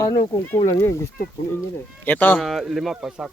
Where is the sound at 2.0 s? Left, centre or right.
Left.